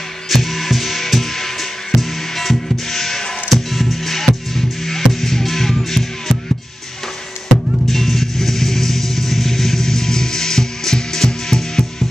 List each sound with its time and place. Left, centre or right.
0.3 s music: centre
7.4 s music: centre